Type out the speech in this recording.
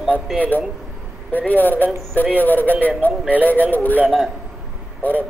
மத்தியிலும் பெரியவர்கள் சிறியவர்கள் என்னும் நிலைகள் உள்ளன. ஒரு.